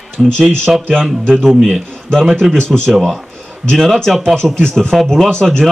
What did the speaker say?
În cei 7 ani de domnie. Dar mai trebuie spus ceva. Generația pașoptistă, fabuloasa generație.